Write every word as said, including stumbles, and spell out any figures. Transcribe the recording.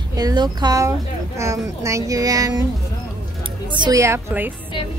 A local um, Nigerian suya place.